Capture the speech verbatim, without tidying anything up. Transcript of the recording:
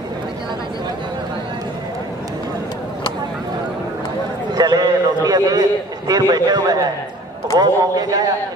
चले रोकी अभी स्थिर बैठे हुए हैं, वो मौके का।